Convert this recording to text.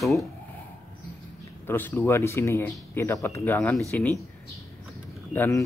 Terus dua di sini ya, dia dapat tegangan di sini. Dan